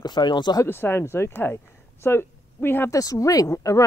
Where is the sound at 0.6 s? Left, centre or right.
Left.